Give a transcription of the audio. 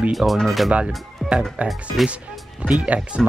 We all know the value of fx is 3x.